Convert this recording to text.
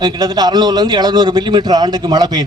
கிட்டத்தட்ட 600லேருந்து 700 மில்லிமீட்டர் ஆண்டுக்கு மழை பெய்யுது.